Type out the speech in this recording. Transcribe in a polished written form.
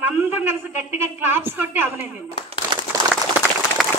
అందరం కలిసి గట్టిగా క్లాప్స్ కొట్టి అభినందిద్దాం.